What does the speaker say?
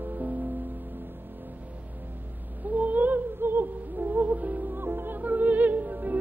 Quando.